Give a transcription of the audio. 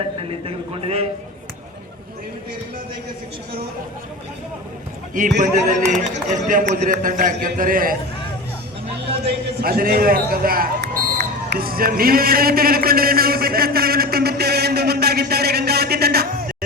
ನಲ್ಲಿ ತೆಗೆದುಕೊಂಡಿದೆ. ಈ ಪಂದ್ಯದಲ್ಲಿ ಎಸ್ಡಿಎಂ ಉಜಿರೆ ತಂಡ ಗೆದ್ದರೆ 15 ಅಂಕದ ಡಿಸಿಷನ್. ನೀವು ಎಡವಿ ತೆಗೆದುಕೊಂಡರೆ ನಾವು ಬಿಟ್ಟ ಸ್ಥಳವನ್ನು ತುಂಬುತ್ತೇವೆ ಎಂದು ಮುಂದಾಗಿದ್ದಾರೆ ಗಂಗಾವತಿ ತಂಡ.